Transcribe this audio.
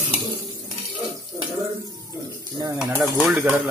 சின்ன வெங்காயம் நல்லா கோல்டு கலரில்.